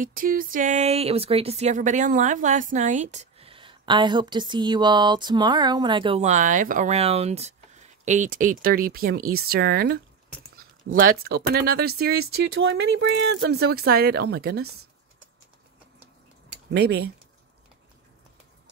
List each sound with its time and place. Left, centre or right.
0.0 s speech: right
16.7 s speech: right